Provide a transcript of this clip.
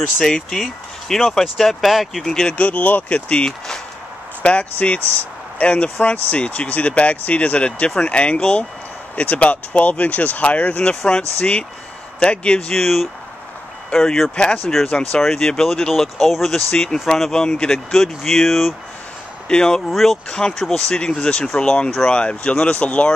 Safety. You know, if I step back, you can get a good look at the back seats and the front seats. You can see the back seat is at a different angle. It's about 12 inches higher than the front seat. That gives you, or your passengers, I'm sorry, the ability to look over the seat in front of them, get a good view, you know, real comfortable seating position for long drives. You'll notice the large